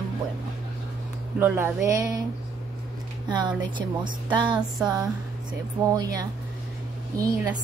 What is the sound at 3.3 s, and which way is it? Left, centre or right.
Speech, centre.